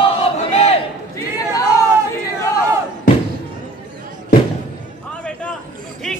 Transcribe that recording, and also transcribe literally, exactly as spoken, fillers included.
अब हमें जीने दो, जीने दो। हाँ बेटा, तू ठीक।